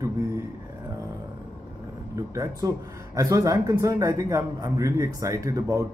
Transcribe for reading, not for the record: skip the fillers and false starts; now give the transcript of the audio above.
To be looked at. So as far as I'm concerned, I think I'm really excited about